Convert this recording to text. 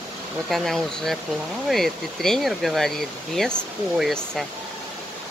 Вот она уже плавает, и тренер говорит, без пояса.